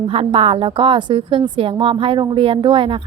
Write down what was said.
1,000 บาท แล้วก็ซื้อเครื่องเสียงมอบให้โรงเรียนด้วยนะคะ